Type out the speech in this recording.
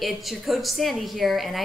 It's your coach Sandy here, and I